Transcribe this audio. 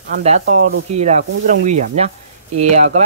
Ăn đá to đôi khi là cũng rất là nguy hiểm nhá. Thì các bác.